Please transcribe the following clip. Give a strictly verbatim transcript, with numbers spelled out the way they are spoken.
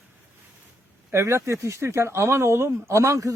Evlat yetiştirirken aman oğlum, aman kızım.